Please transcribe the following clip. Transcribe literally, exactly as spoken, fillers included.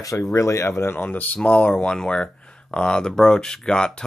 Actually really evident on the smaller one where uh, the brooch got